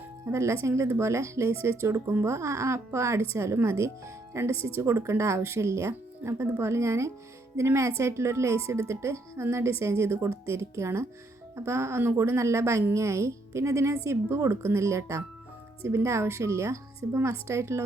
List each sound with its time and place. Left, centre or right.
0.3 s speech: right